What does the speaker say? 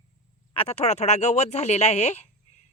आता थोडा थोडा गवत झालेला आहे.